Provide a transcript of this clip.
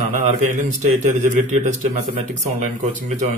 ആണ്. ആർക്കെങ്കിലും State Eligibility Test Mathematics online കോച്ചിങ്ങിൽ join.